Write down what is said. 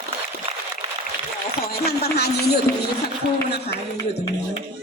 เดี๋ยวขอให้ท่านประธานยืนอยู่ตรงนี้สักครู่นะคะยืนอยู่ตรงนี้